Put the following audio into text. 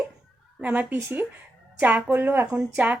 আমার পিসি চা করলো, এখন চা।